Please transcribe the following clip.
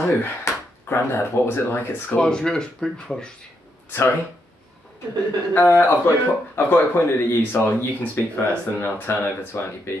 So, Grandad, what was it like at school? I was going to speak first. Sorry? I've got it pointed at you, so you can speak first and then I'll turn over to Auntie B.